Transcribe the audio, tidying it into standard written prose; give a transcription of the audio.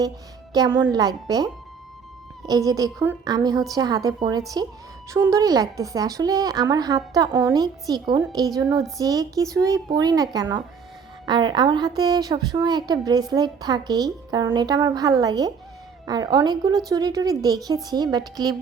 কেমন লাগবে। এই যে দেখুন, আমি হচ্ছে হাতে পরেছি, সুন্দরই লাগতেছে। আসলে আমার হাতটা অনেক চিকন, এই জন্য যে কিছুই পরি না কেন, আর আমার হাতে সবসময় একটা ব্রেসলেট থাকেই, কারণ এটা আমার ভাল লাগে। আর অনেকগুলো চুড়ি টুড়ি দেখেছি, বাট ক্লিপ।